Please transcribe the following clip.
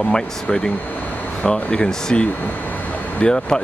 Mite spreading. You can see the other part.